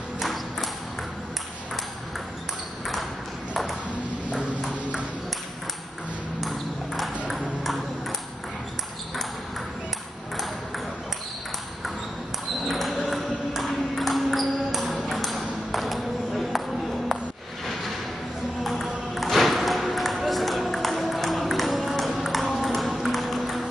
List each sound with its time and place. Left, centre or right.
0.2 s music: centre
3.9 s ping: right
6.4 s ping: centre
12.6 s a sound: centre
13.0 s music: centre
15.0 s ping: centre
18.6 s music: centre